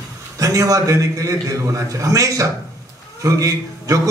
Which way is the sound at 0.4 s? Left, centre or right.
Right.